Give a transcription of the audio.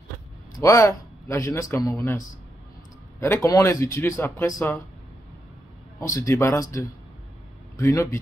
Ouais, la jeunesse camerounaise. Regardez comment on les utilise. Après ça, on se débarrasse d'eux. Bruno.